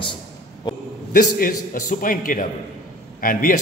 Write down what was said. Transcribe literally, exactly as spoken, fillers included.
This is a supine cadaver, and we are